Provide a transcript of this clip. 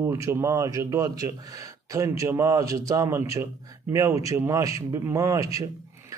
چھُ، ماز چھُ، دۄد چھُ، تھٔنۍ چھِ، ماز چھِ، ژامَن چھِ، مٮ۪وٕ چھِ، ماچھ چھِ۔